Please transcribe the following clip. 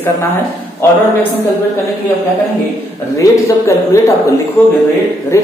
करना है। Order of reaction calculate करने के लिए आप क्या करेंगे, रेट जब कैलकुलेट आप लिखोगे, रेट।